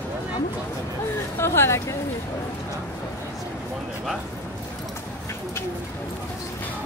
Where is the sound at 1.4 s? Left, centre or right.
Left.